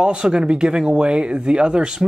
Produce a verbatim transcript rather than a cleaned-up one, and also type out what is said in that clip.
Also gonna be giving away the other smooth